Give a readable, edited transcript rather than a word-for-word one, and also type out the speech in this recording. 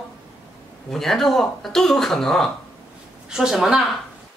5年之后都有可能。说什么呢？